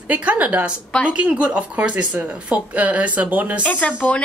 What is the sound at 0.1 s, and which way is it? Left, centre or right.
Speech, centre.